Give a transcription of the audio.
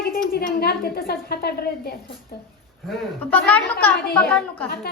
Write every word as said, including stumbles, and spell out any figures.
त्यांची त्यांनी घालते तसाच हातात ड्रेस द्या फक्त. पप्पा काढ नका, पप्पा काढ नका.